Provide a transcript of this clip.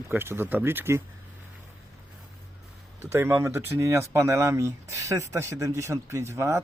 Szybko jeszcze do tabliczki. Tutaj mamy do czynienia z panelami 375 W.